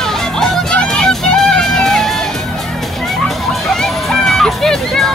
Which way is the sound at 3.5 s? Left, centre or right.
Centre.